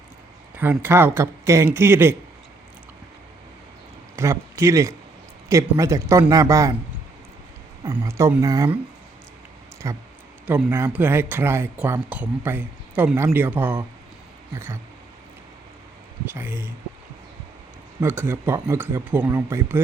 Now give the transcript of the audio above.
ทานข้าวกับแกงขี้เหล็ก ครับขี้เหล็กเก็บมาจากต้นหน้าบ้าน เอามาต้มน้ำ ครับต้มน้ำเพื่อให้คลายความขมไป ต้มน้ำเดียวพอ นะครับ ใส่ มะเขือเปราะมะเขือพวงลงไปเพื่อ